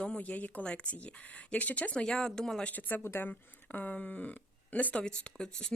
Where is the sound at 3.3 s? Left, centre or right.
Left.